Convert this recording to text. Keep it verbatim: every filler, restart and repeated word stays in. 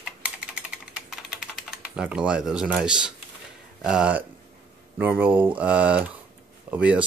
Not gonna lie, those are nice. Uh, normal uh, O B S.